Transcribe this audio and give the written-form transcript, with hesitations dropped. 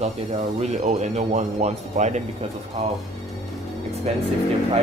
Out there that are really old and no one wants to buy them because of how expensive their price.